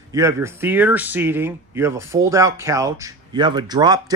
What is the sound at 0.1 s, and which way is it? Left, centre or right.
Speech, centre.